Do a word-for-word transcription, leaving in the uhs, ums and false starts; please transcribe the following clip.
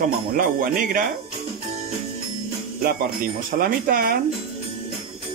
Tomamos la uva negra, la partimos a la mitad.